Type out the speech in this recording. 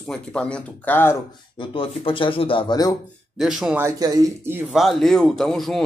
Com equipamento caro, eu tô aqui para te ajudar, valeu? Deixa um like aí e valeu, tamo junto.